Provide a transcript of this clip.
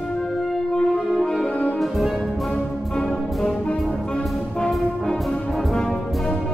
(no speech)